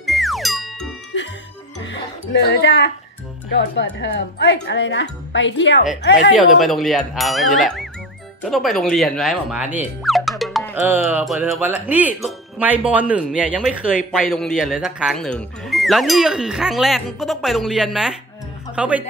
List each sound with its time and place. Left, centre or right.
0.0 s music: centre
1.1 s music: left
2.3 s speech: left
6.3 s speech: centre